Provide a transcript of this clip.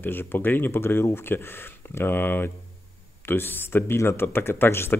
Опять же, по горению, по гравировке. То есть стабильно, также стабильно.